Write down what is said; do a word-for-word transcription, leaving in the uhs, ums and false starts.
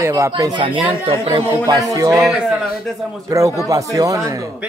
Va pensamiento, preocupación, preocupaciones.